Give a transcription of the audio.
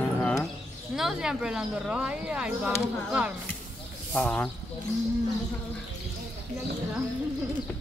Ajá. No siempre la ando roja y ahí va a enfocarme. Ajá.